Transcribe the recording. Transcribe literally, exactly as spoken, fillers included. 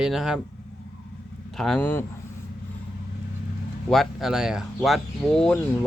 นะครับ ทั้ง วัดอะไรอะวัดวุ้น